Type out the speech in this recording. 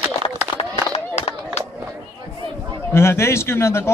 11.